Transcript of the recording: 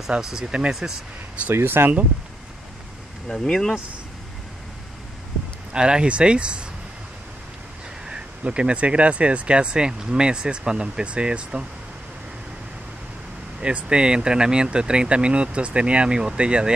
Pasados estos 7 meses estoy usando las mismas Arahi 6. Lo que me hace gracia es que hace meses, cuando empecé este entrenamiento de 30 minutos, tenía mi botella de